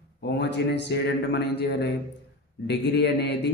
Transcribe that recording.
Homogeneous చేయడంటే మనం ఏం చేయాలి? డిగ్రీ అనేది.